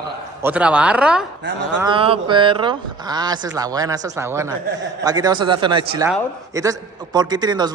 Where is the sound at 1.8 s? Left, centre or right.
Centre.